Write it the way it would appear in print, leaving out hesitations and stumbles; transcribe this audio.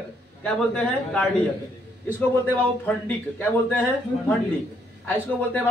क्या बोलते हैं? कार्डियक। इसको बोलते हैं बाबू फंडिक। क्या बोलते हैं? फंडिक। इसको बोलते हैं।